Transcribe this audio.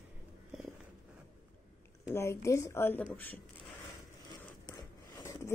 Like this, all the books.